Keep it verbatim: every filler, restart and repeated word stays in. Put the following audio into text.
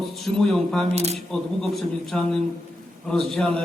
Podtrzymują pamięć o długo przemilczanym rozdziale.